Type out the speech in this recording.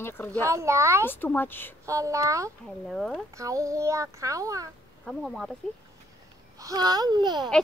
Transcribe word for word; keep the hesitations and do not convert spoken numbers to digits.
Kerja Hello. It's too much. Hello. Hello. Kaya kaya. Kamu ngomong apa sih? Hene. Eh.